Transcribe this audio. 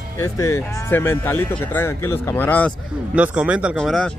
Este cementalito que traen aquí los camaradas. Nos comenta el camarada.